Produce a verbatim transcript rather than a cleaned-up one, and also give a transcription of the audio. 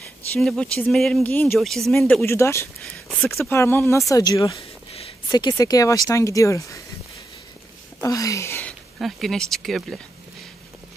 Şimdi bu çizmelerimi giyince o çizmenin de ucu dar. Sıktı parmağım, nasıl acıyor. Seke seke yavaştan gidiyorum. Ay, heh, güneş çıkıyor bile.